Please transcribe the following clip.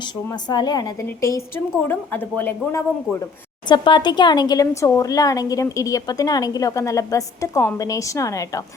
Mushroom മസാലയാണ്. ഇതിന്റെ ടേസ്റ്റും കൂടും, അതുപോലെ ഗുണവും കൂടും. ചപ്പാത്തിക്കാണെങ്കിലും ചോറിലാണെങ്കിലും ഇടിയപ്പത്തിനാണെങ്കിലും ഒക്കെ നല്ല ബെസ്റ്റ് കോമ്പിനേഷനാണ് കേട്ടോ.